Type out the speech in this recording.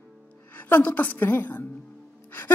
Las notas crean.